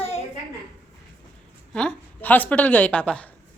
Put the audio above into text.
हाँ, हॉस्पिटल गए पापा।